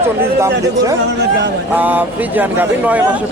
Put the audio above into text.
40 দাম দিচ্ছে। ফ্রিজিয়ান গাভী 9 মাসে।